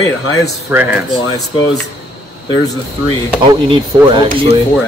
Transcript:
Wait, highest. Prayer hands. Well, I suppose there's the 3. Oh, you need 4, actually. You need 4,